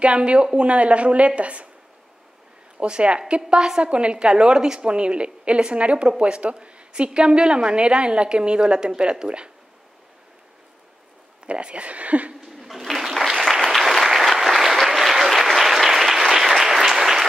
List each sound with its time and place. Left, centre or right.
0.0 s a woman's voice: right
2.8 s a woman's voice: right
11.4 s a woman's voice: right
12.4 s a sound: centre
13.7 s applause: centre